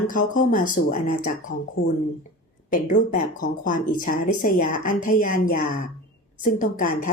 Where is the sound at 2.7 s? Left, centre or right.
Left.